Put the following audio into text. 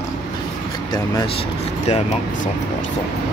خداماش، خدامه 100%.